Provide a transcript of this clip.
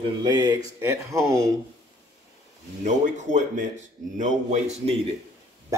And legs at home, no equipment, no weights needed.